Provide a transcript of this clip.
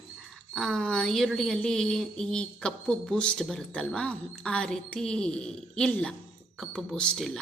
ಈರುಳ್ಳಿಯಲ್ಲಿ ಈ ಕಪ್ಪು ಬೂಸ್ಟ್ ಬರುತ್ತಲ್ವ, ಆ ರೀತಿ ಇಲ್ಲ, ಕಪ್ಪು ಬೂಸ್ಟ್ ಇಲ್ಲ.